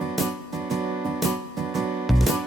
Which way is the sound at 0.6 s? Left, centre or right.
Centre.